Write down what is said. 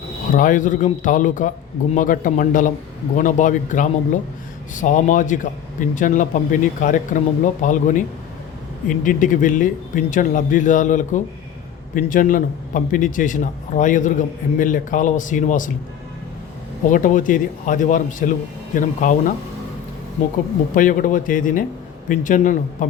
రాయదుర్గం తాలూకా గుమ్మగట్ట మండలం గోనబావి గ్రామంలో సామాజిక పింఛన్ల పంపిణీ కార్యక్రమంలో పాల్గొని ఇంటింటికి వెళ్లి పింఛన్ లబ్ధిదారులకు పింఛన్లను పంపిణీ చేసిన రాయదుర్గం ఎమ్మెల్యే కాలవ శ్రీనివాసులు. 1వ తేదీ ఆదివారం సెలవు దినం కావున 31వ తేదీనే పింఛన్లను.